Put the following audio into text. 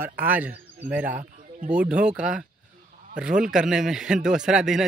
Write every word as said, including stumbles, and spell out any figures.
और आज मेरा बूढ़ों का रोल करने में दूसरा दिन है।